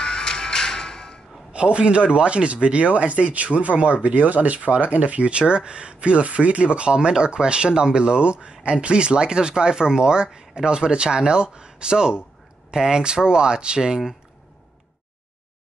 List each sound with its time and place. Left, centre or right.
0.0 s music: centre
1.5 s speech: right